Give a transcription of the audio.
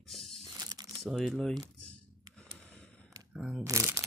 Sidelights and the